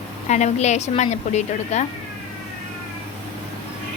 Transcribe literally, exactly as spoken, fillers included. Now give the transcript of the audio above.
അതിന് നമുക്ക് ലേശം മഞ്ഞൾപ്പൊടി ഇട്ട് കൊടുക്കാം.